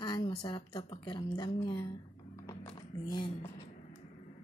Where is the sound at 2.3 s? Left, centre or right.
Centre.